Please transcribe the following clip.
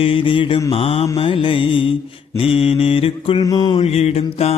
பெய்திடும் மாமலை, நீ நீருக்குள் மூழ்கிடும்.